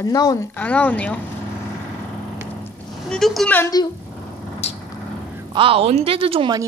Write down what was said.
안 나오네요. 눈 꾸면 안 돼요. 아, 언데드족 많이.